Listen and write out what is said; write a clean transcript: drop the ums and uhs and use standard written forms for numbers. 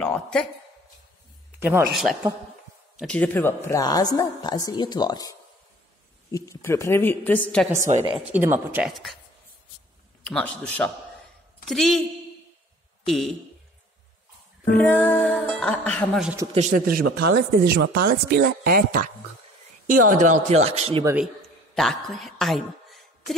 Note. Jel možeš lepo? Znači ide prvo prazna, pazi i otvori. I prvi prst čeka svoj red. Idemo od početka. Može, dušo. 3 i... Aha, možda čupneš da držimo palac, da držimo palac, pile. E, tako. I ovde malo ti lakše, ljubavi. Tako je, ajmo.